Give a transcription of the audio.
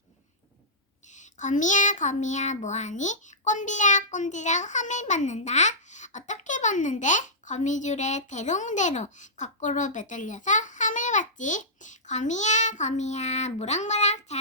거미야 거미야 뭐하니? 꼼지락 꼼지락 허물 벗는다. 어떻게 벗는데? 거미줄에 대롱대롱 거꾸로 매달려서 허물 벗지. 거미야 거미야 모락모락.